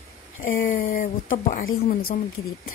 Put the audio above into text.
وتطبق عليهم النظام الجديد.